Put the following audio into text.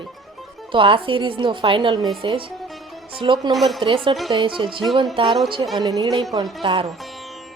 તો આ સિરીઝનો final message, શ્લોક નંબર 63 કહે છે, જીવન તારો છે અને નિર્ણય પણ તારો.